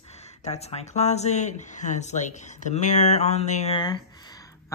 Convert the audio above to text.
That's my closet. Has like the mirror on there.